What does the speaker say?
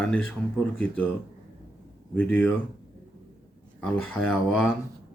প্রাণী সম্পর্কিত ভিডিও আল হায়াওয়ান।